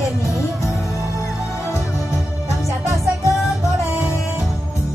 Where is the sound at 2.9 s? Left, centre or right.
Left.